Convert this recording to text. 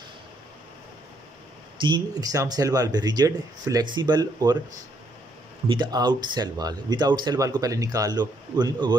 तीन अक़साम cell wall पे, rigid, flexible और without cell wall. Without cell wall को पहले निकाल लो, वो।